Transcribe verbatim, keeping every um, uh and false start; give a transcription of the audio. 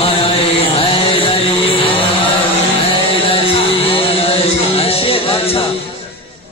Hydari.